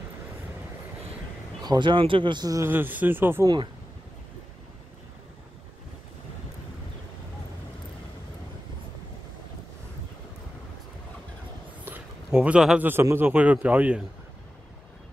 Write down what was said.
好像这个是伸缩缝啊。我不知道他是什么时候会有表演。